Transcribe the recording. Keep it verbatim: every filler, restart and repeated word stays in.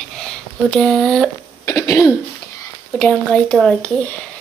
Udah udah nggak itu lagi.